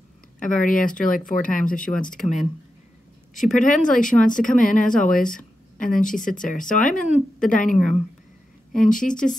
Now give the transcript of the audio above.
I've already asked her like 4 times if she wants to come in. She pretends like she wants to come in, as always, and then she sits there. So I'm in the dining room, and she's just